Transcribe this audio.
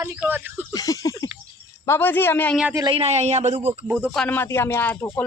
બાબુજી, અમે અહીંયાથી લઈને આવ્યા. અહીંયા બધું દુકાનમાંથી અમે આ ધોકો.